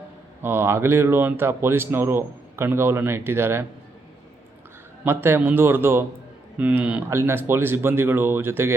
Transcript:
ಹಗಲಿರುಳು ಅಂತ ಪೊಲೀಸ್ನವರು ಕಣ್ಗಾವಲನ್ನು ಇಟ್ಟಿದ್ದಾರೆ. ಮತ್ತು ಮುಂದುವರೆದು ಅಲ್ಲಿನ ಪೊಲೀಸ್ ಸಿಬ್ಬಂದಿಗಳು ಜೊತೆಗೆ.